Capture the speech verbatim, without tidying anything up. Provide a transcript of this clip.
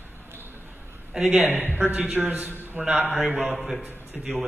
And again, her teachers were not very well equipped to deal with.